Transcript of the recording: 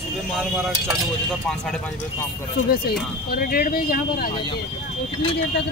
सुबह माल हमारा चालू हो जाता 5, 5:30 बजे काम कर। सुबह से ही और 1:30 बजे यहाँ पर आ जाते हैं। और कितनी देर तक?